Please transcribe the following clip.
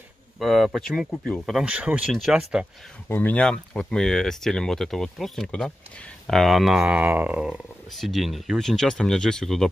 Почему купил? Потому что очень часто у меня, вот мы стелим вот эту вот простыньку, да, на сиденье. И очень часто у меня Джесси туда.